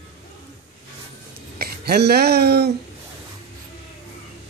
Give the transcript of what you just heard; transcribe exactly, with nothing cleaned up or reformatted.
Hello.